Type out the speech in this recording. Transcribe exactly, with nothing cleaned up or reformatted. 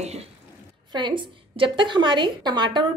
हैं। फ्रेंड्स, जब तक हमारे टमाटर और